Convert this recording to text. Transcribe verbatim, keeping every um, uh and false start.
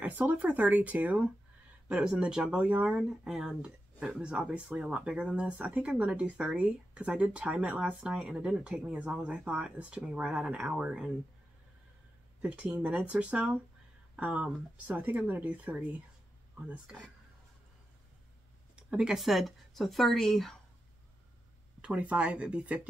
I sold it for thirty-two, but it was in the jumbo yarn and it was obviously a lot bigger than this. I think I'm gonna do thirty because I did time it last night and it didn't take me as long as I thought. This took me right at an hour and fifteen minutes or so. Um, so I think I'm gonna do thirty on this guy. I think I said, so thirty, twenty-five, it'd be fifty.